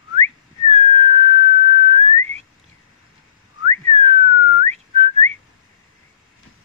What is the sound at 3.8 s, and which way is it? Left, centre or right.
Whistling, right.